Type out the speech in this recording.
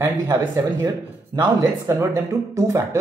And we have a 7 here. Now let's convert them to two factors.